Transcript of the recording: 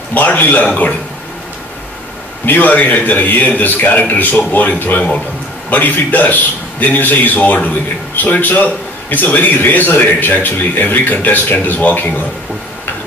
ಮಾಡ್ಲಿಲ್ಲ ಅನ್ಕೊಳ್ಳಿ, ನೀವಾಗೆ ಹೇಳ್ತೀರ, ಏನ್ this character is so boring, throw him out ಅಂತ. But if it does, then you say he's overdoing it. So it's a very razor edge actually every contestant is walking on.